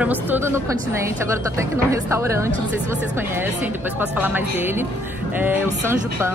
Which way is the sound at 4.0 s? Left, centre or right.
Centre.